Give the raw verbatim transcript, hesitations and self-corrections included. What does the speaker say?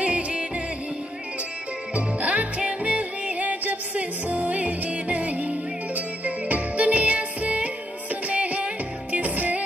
ही नहीं, आंखें मिली है जब से सोई ही नहीं, दुनिया से सुने हैं किसे।